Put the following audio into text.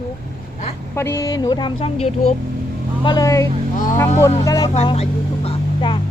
พอดีหนูทำช่อง YouTube ก็เลยทำบุญก็เลยขอ ถ่ายยูทูบอ่ะ จ้ะ。